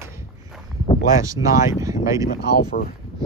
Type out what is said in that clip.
Last night and made him an offer.